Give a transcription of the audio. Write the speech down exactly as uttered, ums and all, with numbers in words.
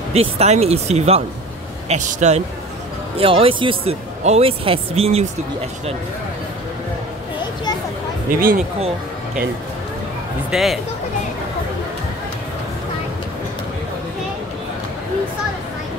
This time it's without Ashton. It always used to, always has been used to be Ashton. Okay, here's a point. Maybe Nicole can. Is there? It's over there. The sign. Okay, you saw the sign.